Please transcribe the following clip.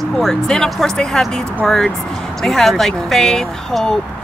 Supports. Then of course they have these words. They have like faith, hope.